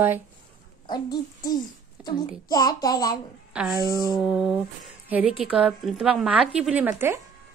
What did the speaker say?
অদিতি। আৰু হেৰি কি কয়, তোমাক মা কি বুলি মাতে?